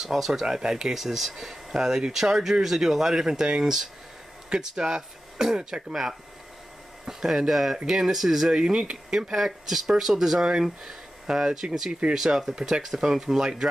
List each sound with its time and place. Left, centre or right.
0.0 s speech: centre
0.9 s speech: centre
8.5 s speech: right
9.3 s speech: centre